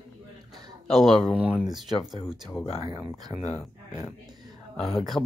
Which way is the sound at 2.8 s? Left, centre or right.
Centre.